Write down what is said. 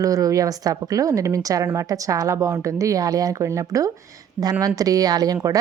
వ్యవస్థాపకులు నిర్మించారనమాట. చాలా బాగుంటుంది ఈ ఆలయానికి వెళ్ళినప్పుడు. ధన్వంతరి ఆలయం కూడా.